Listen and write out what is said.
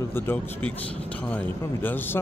If the dog speaks Thai, probably does.